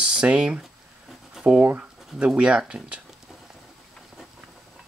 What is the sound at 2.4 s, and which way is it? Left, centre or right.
Speech, centre.